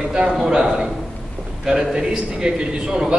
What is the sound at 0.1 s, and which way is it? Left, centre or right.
Speech, centre.